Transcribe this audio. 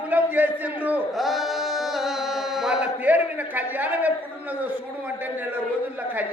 చేసిండ్రు. వాళ్ళ పేరు మీద కళ్యాణం ఎప్పుడున్నదో చూడు అంటే నెల రోజుల్లో కళ్యాణం.